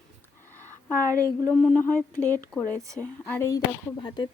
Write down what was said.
আর এগুলো মনে হয় প্লেট করেছে। আর এই দেখো ভাতের।